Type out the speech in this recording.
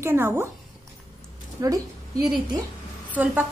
ನಾವು ನೋಡಿ ಈ ರೀತಿ ಸ್ವಲ್ಪ.